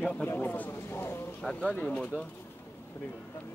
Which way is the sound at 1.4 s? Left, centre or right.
Centre.